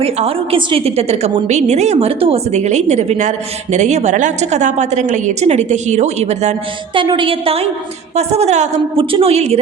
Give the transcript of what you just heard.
ஆரோக்கியஸ்ரீ திட்டத்திற்கு முன்பே நிறைய மருத்துவ வசதிகளை நிறுவினார். நிறைய வரலாற்று கதாபாத்திரங்களை ஏற்று நடித்த ஹீரோ இவர்தான். தன்னுடைய தாய் பசவராகம் புற்றுநோயில்